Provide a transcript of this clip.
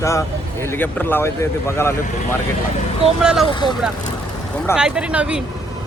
Helicopter लावायचं ते बघायला आले फुल मार्केटला. कोंबडा लावू, कोंबडा. कोंबडा. काहीतरी नवीन.